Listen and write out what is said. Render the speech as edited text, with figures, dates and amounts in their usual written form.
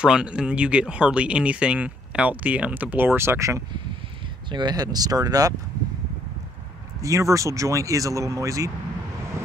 Front, and you get hardly anything out the blower section. So go ahead and start it up. The universal joint is a little noisy.